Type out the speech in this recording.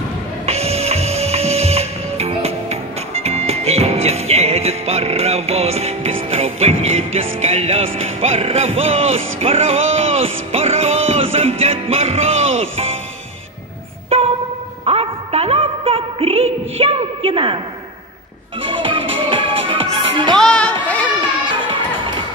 Едет, едет паровоз, без трубы и без колес. Паровоз, паровоз, паровозом Дед Мороз. Стоп! Остановка Кричалкина! С Новым!